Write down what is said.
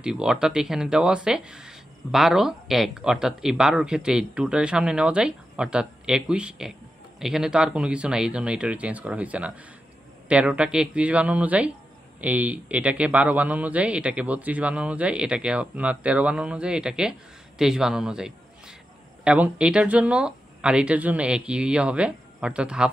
দিব। অর্থাৎ এখানে দেওয়া আছে 12 1, অর্থাৎ এই 12-র ক্ষেত্রে এই টুটার সামনে নেওয়া যায়, অর্থাৎ 21 1। এখানে তো আর কোনো কিছু নাই, এই জন্য এটার চেঞ্জ করা হয়েছে না। 13টাকে 31 বানানো যায়, এটাকে 12 বানানো যায়, এটাকে 32 বানানো যায়, এটাকে আপনার 13 বানানো যায়, এটাকে 23 বানানো যায়। এবং এটার জন্য আর এটার জন্য একই ইয়ে হবে, অর্থাৎ হাফ।